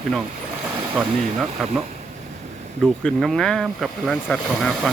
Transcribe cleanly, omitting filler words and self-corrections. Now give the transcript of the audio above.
พี่น้อง ตอนนี้เนาะครับเนาะ ดูขึ้นงามๆกับกำลังสัตว์ของหาฟัง